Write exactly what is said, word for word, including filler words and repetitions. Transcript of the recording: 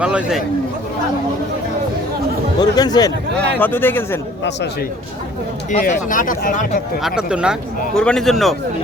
ভালো হয়েছে। গরু কিনছেন? কত দিয়ে কিনছেন? পঁচাশি। আটাত্তর না? কোরবানির জন্য?